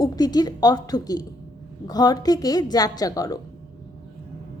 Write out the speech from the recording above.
উক্তিটির অর্থ কী? ঘর থেকে যাত্রা করো।